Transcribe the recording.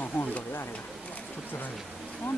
本堂よ、あれが。取ってないよ。本。